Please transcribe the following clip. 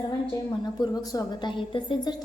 सर्वांचे मनपूर्वक स्वागत आहे. तसेच जर